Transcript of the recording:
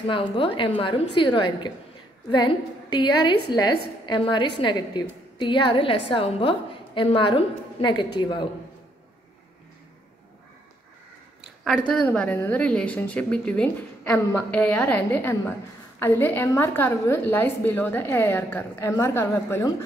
ആകുമ്പോൾ എം ആറും സീറോ ആയിരിക്കും. When TR is less, MR is negative. TR less ആകുമ്പോൾ എം ആറും നെഗറ്റീവ് ആവും. അടുത്തതെന്ന് പറയുന്നത് relationship between AR and MR. അതിൽ MR curve lies below the AR curve. MR curve എപ്പോഴും